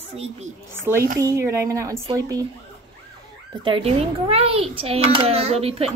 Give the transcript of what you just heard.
Sleepy. Sleepy? You're naming that one Sleepy? But they're doing great, and we'll be putting